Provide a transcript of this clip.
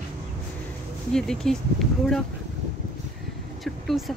ये देखिए घोड़ा छुट्टू सा।